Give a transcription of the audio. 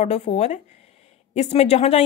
Order 4 है। इसमें जहाँ जहाँ।